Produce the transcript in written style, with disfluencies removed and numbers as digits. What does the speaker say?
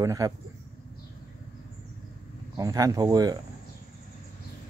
นะครับ ของท่าน Power.